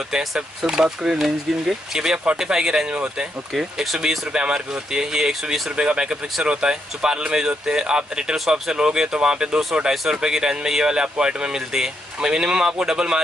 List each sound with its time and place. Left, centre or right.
0.2 s speech: centre
2.9 s speech: right
3.5 s speech: centre
4.3 s speech: right